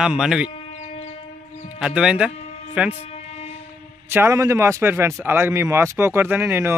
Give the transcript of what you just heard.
మనవి. అర్థమైందా ఫ్రెండ్స్? చాలామంది మోసపోయారు ఫ్రెండ్స్. అలాగే మీ మోసపోకూడదని నేను.